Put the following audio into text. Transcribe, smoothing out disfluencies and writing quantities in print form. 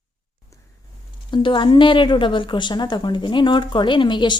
ಒಂದು 12 ಡಬಲ್ ಕ್ರೋಶನ ತಗೊಂಡಿದ್ದೀನಿ. ನೋಡ್ಕೊಳ್ಳಿ ನಿಮಗೆ.